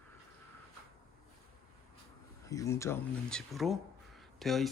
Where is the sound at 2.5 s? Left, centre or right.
Centre.